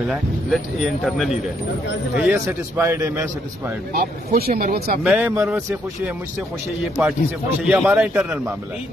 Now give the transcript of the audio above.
है, लेट ये इंटरनली रहे। ये सेटिस्फाइड है, मैं सेटिस्फाइड हूँ। आप खुश हैं मरवत साहब? मैं मरवत से खुश है, मुझसे खुश है, ये पार्टी से खुश है, ये हमारा इंटरनल मामला है।